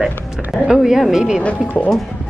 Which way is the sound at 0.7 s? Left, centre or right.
Centre.